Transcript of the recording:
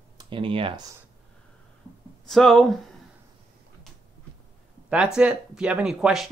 NES. So that's it. If you have any questions,